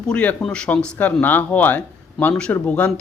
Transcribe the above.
পুরোপুরি এখনও সংস্কার না হওয়ায় মানুষের ভোগান্তি।